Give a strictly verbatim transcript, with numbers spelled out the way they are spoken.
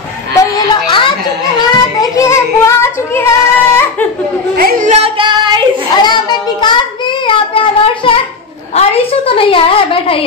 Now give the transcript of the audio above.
तो ये लोग आ चुके हैं, देखिए बुआ आ चुकी है। हेलो गाइस, और यहाँ पे विकास भी, यहाँ पे हर्ष है, और ईशु तो नहीं आया है, बैठा ही।